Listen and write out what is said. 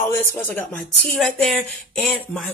All this. Plus, I got my tea right there and my